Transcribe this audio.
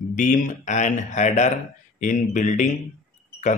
Beam and header in building.